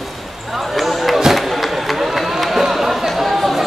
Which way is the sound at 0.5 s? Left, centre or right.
Centre.